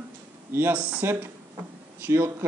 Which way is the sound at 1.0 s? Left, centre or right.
Right.